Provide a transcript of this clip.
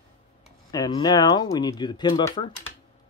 And now we need to do the pin buffer.